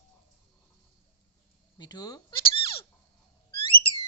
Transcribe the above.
Mithu.